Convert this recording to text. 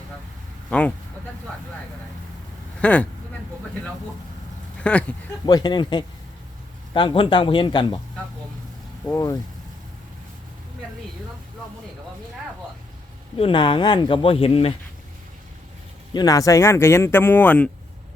ครับ เอา บ่ทันจอดด้วยก็ได้ ฮะ คือแม่นผมบ่เห็นเราพูด บ่เห็นจังไดต่างคนต่างบ่เห็นกันบ่ ครับผม โอ้ย แม่นลี่อยู่นำรอบมื้อนี้ก็บ่มีนะพ่อ อยู่หน้างานก็บ่เห็นแหมอยู่หน้าใส่งานก็เห็นแต่หมู่อั่น